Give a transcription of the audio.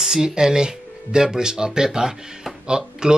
See any debris or paper, or close.